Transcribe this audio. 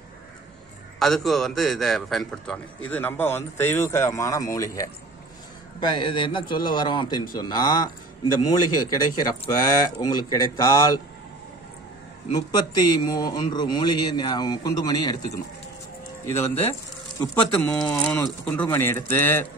அதுக்கு வந்து இதை பயன்படுத்துவாங்க. இது நம்ம வந்து தெய்வீகமான மூலிகை. இப்போ இது என்ன சொல்ல வரோம் அப்படின்னு சொன்னால், இந்த மூலிகை கிடைக்கிறப்ப உங்களுக்கு கிடைத்தால் 33 மூலிகை குன்றுமணி எடுத்துக்கணும். இதை வந்து 33 குன்றுமணி எடுத்து.